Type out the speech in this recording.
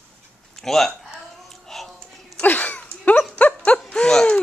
What? What?